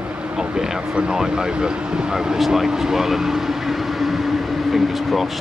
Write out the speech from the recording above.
I'll get out for a night over this lake as well, and fingers crossed.